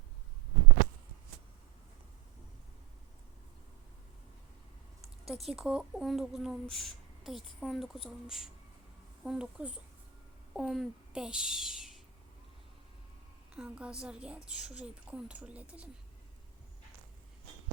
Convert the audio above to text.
Dakika 19 olmuş. Dakika 19 olmuş. 19 15. Ha, gazlar geldi. Şurayı bir kontrol edelim.